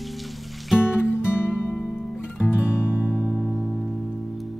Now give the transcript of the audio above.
(no speech)